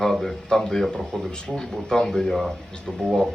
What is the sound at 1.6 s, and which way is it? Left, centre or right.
Speech, centre.